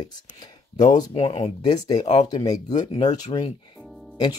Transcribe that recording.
Those born on this day often make good, nurturing,